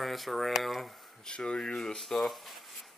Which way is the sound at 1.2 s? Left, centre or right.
Left.